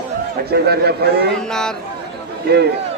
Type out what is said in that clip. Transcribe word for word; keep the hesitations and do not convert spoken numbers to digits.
আচ্ছা, এবার রেফারি হোমনার কে?